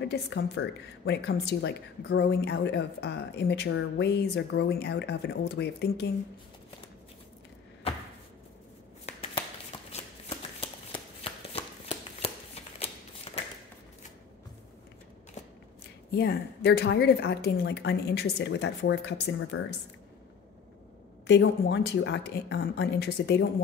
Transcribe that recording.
Of discomfort when it comes to like growing out of immature ways or growing out of an old way of thinking. Yeah, they're tired of acting like uninterested with that Four of Cups in reverse. They don't want to act uninterested. They don't